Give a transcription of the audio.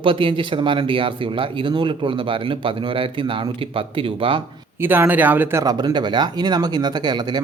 35% DRC ഉള്ള 200 litre കൊള്ളുന്ന ബാരലിന് 11,410 രൂപ. ഇതാണ് രാവിലത്തെ റബ്ബറിന്റെ വില. ഇനി നമുക്ക് ഇന്നത്തെ കേരളത്തിലെ